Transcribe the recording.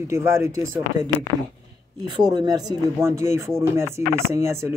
Tu te vas arrêter sur tes deux pieds. Il faut remercier le bon Dieu, il faut remercier le Seigneur, c'est le